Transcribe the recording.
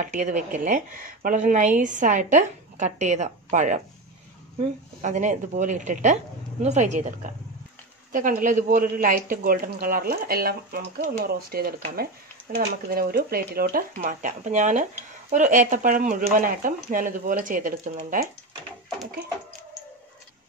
Cut ചെയ്ത് വെക്കല്ലേ, വളരെ നൈസായിട്ട് കട്ട് ചെയ്ത പഴം അതിനെ ഇതുപോലെ ഇട്ടിട്ട് ഒന്ന് ഫ്രൈ ചെയ്തെടുക്കാം. ഇത് കണ്ടല്ലോ, ഇതുപോലൊരു ലൈറ്റ് ഗോൾഡൻ കളറിൽ എല്ലാം നമുക്ക് ഒന്ന് റോസ്റ്റ് ചെയ്തെടുക്കാമേ. എന്നിട്ട് നമുക്കിതിനെ ഒരു പ്ലേറ്റിലോട്ട് മാറ്റാം. അപ്പം ഞാൻ ഒരു ഏത്തപ്പഴം മുഴുവനായിട്ടും ഞാൻ ഇതുപോലെ ചെയ്തെടുക്കുന്നുണ്ട്. ഓക്കെ.